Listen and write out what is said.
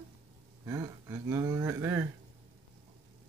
Yeah, there's another one right there.